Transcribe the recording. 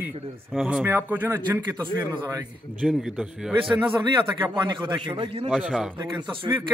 तो उसमें आपको जो है ना जिन की तस्वीर नजर आएगी। जिन की तस्वीर। वैसे नजर नहीं आता कि आप पानी को देखेंगे। अच्छा। लेकिन तस्वीर।